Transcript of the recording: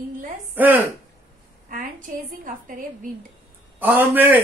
Meaningless and chasing after a wind. Amen.